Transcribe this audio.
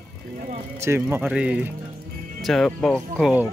Cimory Cepogo.